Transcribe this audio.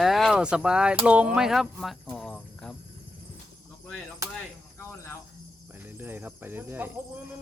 แล้วสบายลงไหมครับมาออกครับ ล็อกเลยล็อกเลยเก้าแล้ว ไปเรื่อยๆครับไปเรื่อยๆ